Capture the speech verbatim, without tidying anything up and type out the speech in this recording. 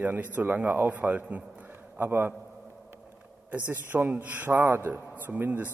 Ja nicht so lange aufhalten, aber es ist schon schade, zumindest.